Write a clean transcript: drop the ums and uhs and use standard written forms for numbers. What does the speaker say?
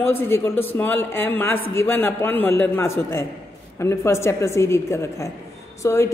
Moles is equal to small m mass given upon molar mass होता है, हमने first chapter से ही read कर रखा है। So it